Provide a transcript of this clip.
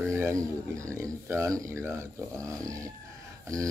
Yanzuril insanu ila ta'ami.